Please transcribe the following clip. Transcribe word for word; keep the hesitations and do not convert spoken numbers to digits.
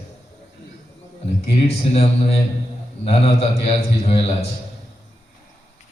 અને કિરીટસિંહને અમને નાના હતા ત્યારથી જોયેલા છે.